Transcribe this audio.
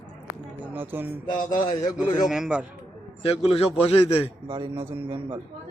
নতুন দাঁড়া দাঁড়া, এগুলো সব মেম্বার, এগুলো সব বসেই দেয়। বাড়ির নতুন মেম্বার।